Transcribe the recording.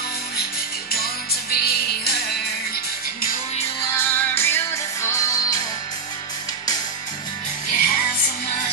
You want to be heard and know you are beautiful. You have so much.